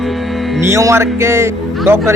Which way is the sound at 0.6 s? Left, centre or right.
Right.